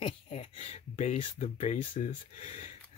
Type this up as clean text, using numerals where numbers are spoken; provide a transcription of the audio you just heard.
Base the bases.